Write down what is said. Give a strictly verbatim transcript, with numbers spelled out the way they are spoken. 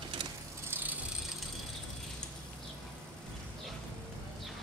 (no speech)